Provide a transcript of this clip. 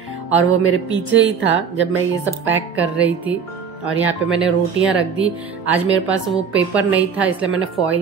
और वो मेरे पीछे ही था जब मैं ये सब पैक कर रही थी। और यहाँ पे मैंने रोटियां रख दी। आज मेरे पास वो पेपर नहीं था इसलिए मैंने फॉइल।